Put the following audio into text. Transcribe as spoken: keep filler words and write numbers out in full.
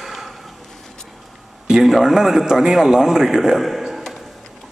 எங்க அண்ணனுக்கு தனியாக லாண்ட்ரி கிடையாது.